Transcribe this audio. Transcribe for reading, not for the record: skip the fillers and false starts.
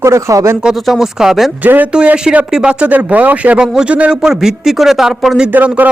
করে খাওয়াবেন, কত চামচ খাওয়াবেন। যেহেতু এই সিরাপটি বাচ্চাদের বয়স এবং ওজনের উপর ভিত্তি করে তারপর নির্ধারণ করা।